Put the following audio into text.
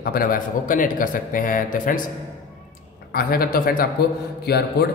अपना वाईफाई को कनेक्ट कर सकते हैं। तो फ्रेंड्स आशा करता हूँ फ्रेंड्स आपको QR code.